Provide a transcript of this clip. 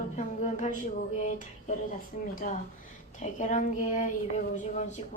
평균 85개의 달걀을 낳습니다. 달걀 한 개에 250원씩.